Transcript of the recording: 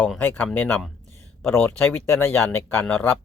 ให้คำแนะนำโปรดใช้วิจารณญาณในการรับ